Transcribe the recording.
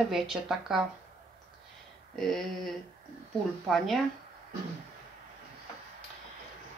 Wiecie, taka pulpa, nie?